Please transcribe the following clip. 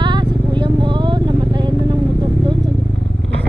Si kuya mo, namatayan na ng motor doon sa